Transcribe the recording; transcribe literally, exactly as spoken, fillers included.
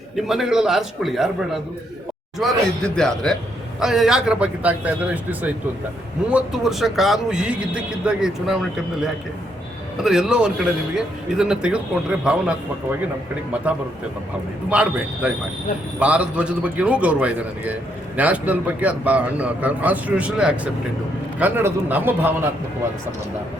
ನಿಮ್ಮ ಮನೆಗಳಲ್ಲಿ ಆರಿಸ್ಕೊಳ್ಳಿ, ಯಾರು ಬೇಡ ಅದು. ನಿಜವಾಗ್ಲೂ ಇದ್ದಿದ್ದೇ ಆದರೆ ಯಾಕ್ರಪ್ಪ ಕಿತ್ತಾಕ್ತಾ ಇದ್ದಾರೆ, ಎಷ್ಟು ದಿವಸ ಇತ್ತು ಅಂತ. ಮೂವತ್ತು ವರ್ಷ ಕಾದು ಈಗ ಇದ್ದಕ್ಕಿದ್ದಾಗೆ ಈ ಚುನಾವಣೆ ಟೈಮ್ನಲ್ಲಿ ಯಾಕೆ ಅಂದ್ರೆ, ಎಲ್ಲೋ ಒಂದ್ ಕಡೆ ನಿಮಗೆ ಇದನ್ನ ತೆಗೆದುಕೊಂಡ್ರೆ ಭಾವನಾತ್ಮಕವಾಗಿ ನಮ್ಮ ಕಡೆಗೆ ಮತ ಬರುತ್ತೆ ಅನ್ನೋ ಭಾವನೆ. ಇದು ಮಾಡಬೇಡಿ ದಯಮಾಡಿ. ಭಾರತ ಧ್ವಜದ ಬಗ್ಗೆನೂ ಗೌರವ ಇದೆ ನನಗೆ. ನ್ಯಾಷನಲ್ ಬಗ್ಗೆ ಅದು ಬಾ ಕಾನ್ಸ್ಟಿಟ್ಯೂಷನ್ ಆಕ್ಸೆಪ್ಟೆಡ್. ಕನ್ನಡದು ನಮ್ಮ ಭಾವನಾತ್ಮಕವಾದ ಸಂಬಂಧ.